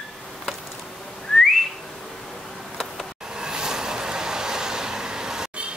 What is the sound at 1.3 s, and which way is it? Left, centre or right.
Whistling, centre.